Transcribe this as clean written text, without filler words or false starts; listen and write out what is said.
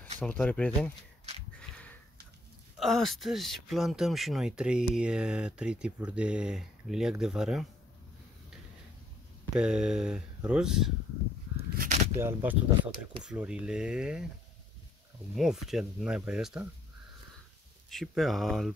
Salutare, prieteni! Astăzi plantăm și noi trei tipuri de liliac de vară. Pe roz, pe albastru, dar s-au trecut florile, sau mov, ce naiba e ăsta, și pe alb.